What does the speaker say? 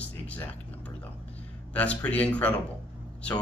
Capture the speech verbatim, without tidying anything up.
The exact number, though. That's pretty incredible. So.